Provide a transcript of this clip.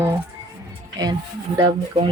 Ayan, ang dami kong